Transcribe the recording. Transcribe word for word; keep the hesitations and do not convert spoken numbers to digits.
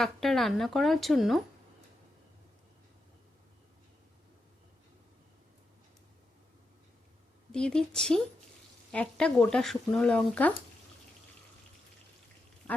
শাকটা রান্না করার জন্য দিয়ে দিচ্ছি একটা গোটা শুকনো লঙ্কা।